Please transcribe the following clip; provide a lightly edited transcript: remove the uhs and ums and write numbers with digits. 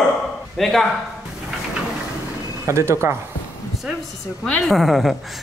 Vem cá. Cadê teu carro? Não sei, você saiu com ele?